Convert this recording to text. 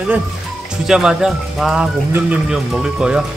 주자마자 막 옴뇸뇸뇸 먹을 거예요.